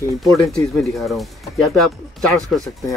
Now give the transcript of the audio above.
Important चीज़ मैं दिखा रहा हूँ। यहाँ पे आप चार्ज कर सकते हैं।